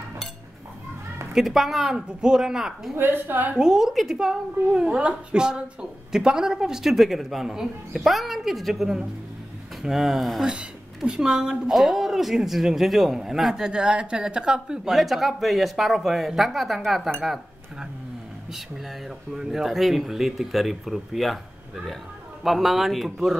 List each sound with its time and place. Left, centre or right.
1.3 s a woman's voice: centre
3.0 s a woman's voice: right
3.5 s a woman's voice: centre
10.5 s speech: centre
22.4 s speech: centre